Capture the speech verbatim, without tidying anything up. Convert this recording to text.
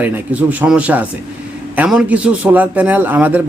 না, কিছু সমস্যা আছে। এমন কিছু সোলার প্যানেল আমাদের।